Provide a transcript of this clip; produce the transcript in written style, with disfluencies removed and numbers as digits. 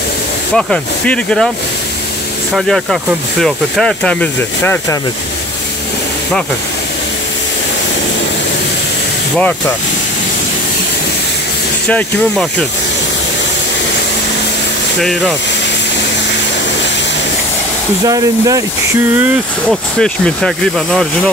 Baxın, 1 qram salyarka axıntısı yoxdur. Tərtəmizdir, tərtəmiz. Baxın. Varta. Çiçək kimi maşın. Seyran. Üzərində 235 min təqribən orijinal.